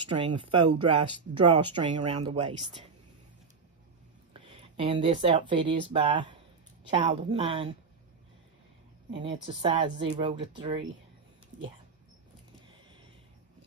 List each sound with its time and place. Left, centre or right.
0.0 s speech: centre
4.3 s speech: centre
9.1 s speech: centre